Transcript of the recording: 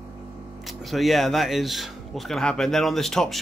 So yeah, that is what's going to happen. Then on this top